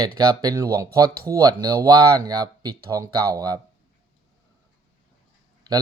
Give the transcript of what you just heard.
ครับเป็นหลวงพ่อทวดเนื้อว่านครับ ปิดทองเก่าครับ